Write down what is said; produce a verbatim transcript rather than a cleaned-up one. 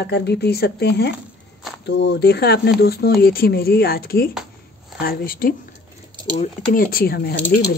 कर भी पी सकते हैं। तो देखा आपने दोस्तों, ये थी मेरी आज की हार्वेस्टिंग और इतनी अच्छी हमें हल्दी मिली।